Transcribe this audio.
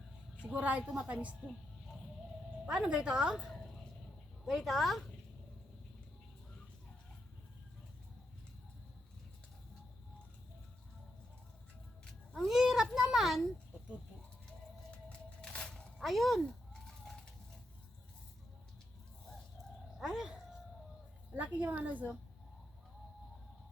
Sigurado ito matamis to. Paano ganito? Oh? Ganito? Oh? Ang hirap naman. Ayun. Ay, laki yung ano zo.